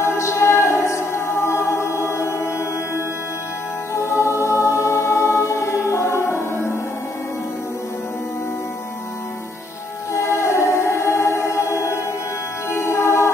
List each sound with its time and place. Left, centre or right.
0.0 s music: left
3.9 s music: left
10.1 s music: left